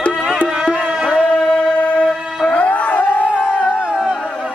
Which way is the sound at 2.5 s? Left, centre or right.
Left.